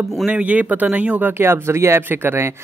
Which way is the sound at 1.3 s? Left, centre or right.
Right.